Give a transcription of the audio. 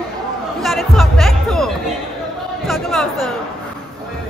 You gotta talk back to him. Talk about some.